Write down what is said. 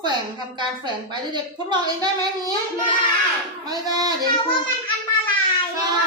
แฝงทำการแฝงไปเด็กๆทดลองเองได้ไหมนี้ ไม่ได้ ไม่ได้เดี๋ยว เพราะว่ามันอันตราย ใช่